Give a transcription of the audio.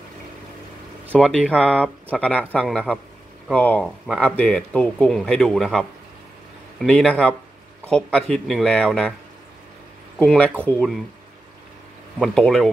สวัสดีครับสักนะซังนะครับ ก็มาอัปเดตตู้กุ้งให้ดูนะครับ อันนี้นะครับ ครบอาทิตย์หนึ่งแล้วนะ กุ้งและคูน มันโตเร็ว